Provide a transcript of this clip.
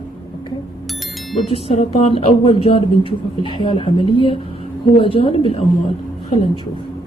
Okay. برج السرطان أول جانب نشوفه في الحياة العملية هو جانب الأموال. خلينا نشوف.